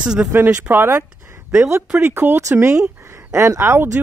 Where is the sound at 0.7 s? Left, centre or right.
Right.